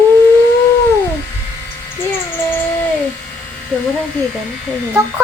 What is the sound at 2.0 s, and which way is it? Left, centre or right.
Speech, left.